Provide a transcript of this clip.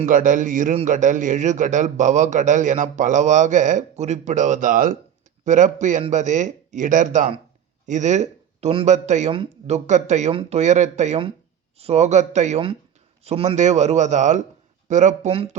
பெருங்கடல், இருங்கடல், எழுகடல், பவகடல் என பலவாக குறிப்பிடுவதால் பிறப்பு என்பதே இடர்தான். இது துன்பத்தையும் துக்கத்தையும் துயரத்தையும் சோகத்தையும் சுமந்தே வருவதால் பிறப்பும்.